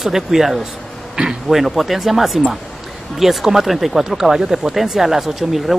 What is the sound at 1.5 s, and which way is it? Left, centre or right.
A man's voice, centre.